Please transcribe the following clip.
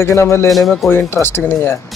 लेकिन हमें लेने में कोई इंटरेस्टिंग नहीं है।